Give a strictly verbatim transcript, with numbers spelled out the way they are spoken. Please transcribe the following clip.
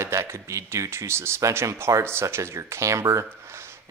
That could be due to suspension parts such as your camber.